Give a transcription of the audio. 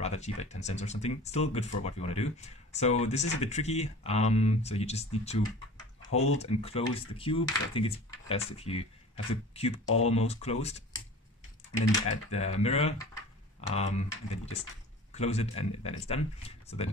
Rather cheap, like 10 cents or something. Still good for what we want to do. So this is a bit tricky. So you just need to hold and close the cube. So I think it's best if you have the cube almost closed, and then you add the mirror, and then you just close it, and then it's done. So that